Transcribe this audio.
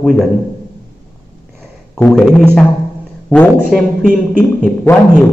Quy định. Cụ thể như sau: vốn xem phim kiếm hiệp quá nhiều.